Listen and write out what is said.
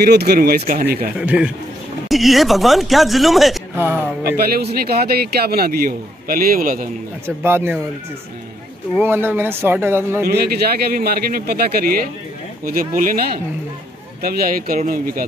विरोध करूंगा इस कहानी का। ये भगवान क्या जुल्म है। हाँ, और पहले उसने कहा था कि क्या बना दिए हो, पहले ये बोला था उन्होंने। अच्छा, बाद में वो चीज़। तो वो मतलब मैंने शॉर्ट बता उन्होंने कि जाके अभी मार्केट में पता करिए, वो जब बोले ना तब जाके करोड़ों में बिका।